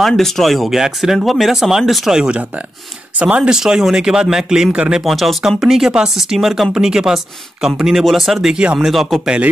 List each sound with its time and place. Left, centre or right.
0.0 s speech: centre
2.0 s speech: centre
3.2 s speech: right
3.4 s speech: centre
4.7 s speech: right
5.0 s speech: centre
8.0 s speech: centre